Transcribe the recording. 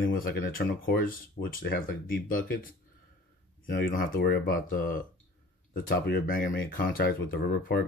With like an internal course, which they have like deep buckets. You know, you don't have to worry about the top of your banger making contact with the rubber part.